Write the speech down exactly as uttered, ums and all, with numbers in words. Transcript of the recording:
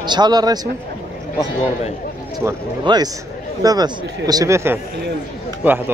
شحال الرئيس؟ واحد وأربعين. تبارك الله الرئيس، لاباس؟ كلشي بخير. واحد.